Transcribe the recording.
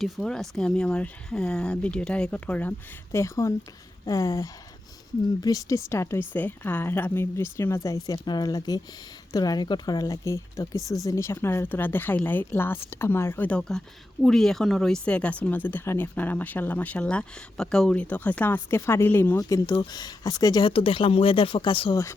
24 আজকে আমি আমার ভিডিওটা রেকর্ড করলাম। তো এখন বৃষ্টি স্টার্ট হয়েছে আর আমি বৃষ্টির মাঝে আইছি আপনারা লাগে তোরা রেকর্ড করার লাগে। তো কিছু জিনিস আপনারা তোরা দেখাইলাই। লাস্ট আমার ওই দরকার উড়ি এখনও রয়েছে গাছের মাঝে, দেখানি আপনারা, মাসাল্লাহ মাসাল্লাহ পাক্কা উড়ি। তো খাইছিলাম আজকে ফারিলেইমো, কিন্তু আজকে যেহেতু দেখলাম ওয়েদার ফোকাস।